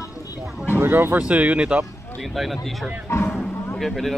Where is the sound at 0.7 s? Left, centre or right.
Right.